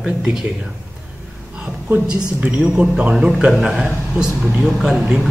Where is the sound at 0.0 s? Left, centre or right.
Centre.